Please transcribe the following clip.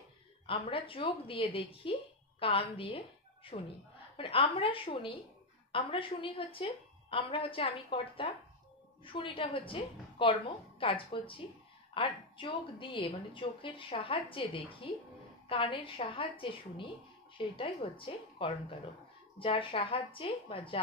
আমরা চোখ দিয়ে দেখি, কান দিয়ে শুনি। মানে আমরা শুনি, আমরা শুনি হচ্ছে, আমরা হচ্ছে আমি কর্তা, শুনিটা হচ্ছে কর্ম, কাজ করছি। আর চোখ দিয়ে মানে চোখের সাহায্যে দেখি, কানের সাহায্যে শুনি, সেটাই হচ্ছে করণকারক। যার সাহায্যে বা।